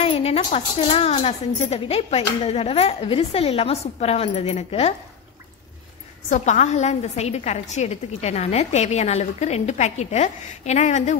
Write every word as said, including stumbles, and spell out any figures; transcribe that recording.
என்னென்னா ஃபஸ்ட்டுலாம் நான் செஞ்சதை விட இப்போ இந்த தடவை விரிசல் இல்லாமல் சூப்பராக வந்தது எனக்கு. ஸோ பாகெல்லாம் இந்த சைடு கரைச்சி எடுத்துக்கிட்டேன் நான் தேவையான அளவுக்கு ரெண்டு பேக்கெட்டு. ஏன்னா வந்து.